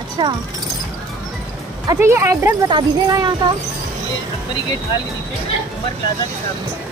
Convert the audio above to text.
अच्छा, ये एड्रेस बता दीजिएगा यहाँ का। ये अकबरी गेट हाल के नीचे उमर प्लाजा के सामने।